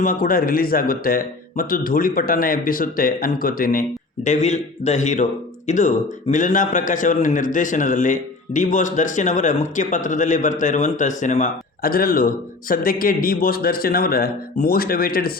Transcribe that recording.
ಕೂಡ ರಿಲೀಸ್ ಆಗುತ್ತೆ ಮತ್ತು ಧೂಳಿಪಟನ ಎಬ್ಬಿಸುತ್ತೆ ಅನ್ಕೋತೀನಿ. Devil the hero, ಇದು ಮಿಲನಾ ಪ್ರಕಾಶ್ ಅವರ ನಿರ್ದೇಶನದಲ್ಲಿ ಡಿ ಬಾಸ್ ದರ್ಶನ್ ಅವರ ಮುಖ್ಯ ಪಾತ್ರದಲ್ಲಿ ಬರ್ತಾ ಇರುವಂಥ ಸಿನಿಮಾ. ಅದರಲ್ಲೂ ಸದ್ಯಕ್ಕೆ ಡಿ ಬಾಸ್ ದರ್ಶನ್ ಅವರ ಮೋಸ್ಟ್ ಅವೇಟೆಡ್.